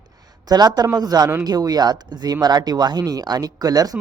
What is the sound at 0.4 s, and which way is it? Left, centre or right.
A man's voice, right.